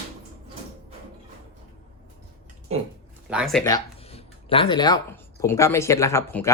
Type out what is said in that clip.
ล้างเสร็จแล้ว ล้างเสร็จแล้ว ผมก็ไม่เช็ดแล้วครับ ผมก็